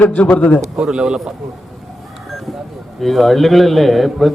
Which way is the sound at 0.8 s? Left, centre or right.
Centre.